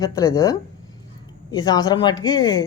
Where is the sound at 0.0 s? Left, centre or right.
Centre.